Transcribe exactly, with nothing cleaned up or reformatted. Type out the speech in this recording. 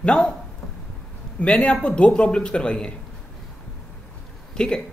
Now मैंने आपको दो प्रॉब्लम्स करवाई हैं, ठीक है।